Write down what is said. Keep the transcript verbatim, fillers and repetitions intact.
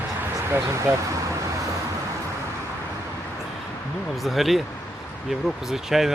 Скажімо так. Ну, а взагалі Європу, звичайно.